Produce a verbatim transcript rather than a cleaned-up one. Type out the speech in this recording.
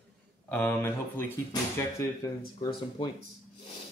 Um, and hopefully keep the objective and score some points.